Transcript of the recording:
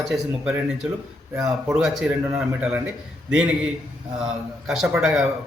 వచ్చేసి 32 ఇంచులు, పొడుగు వచ్చి 2.5 మీటర్లు అండి. దీనికి కష్టపడ్డ.